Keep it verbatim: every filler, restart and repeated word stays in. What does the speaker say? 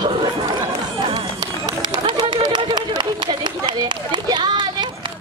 待って待って待って待って待って、できたできたね。できた、あーね。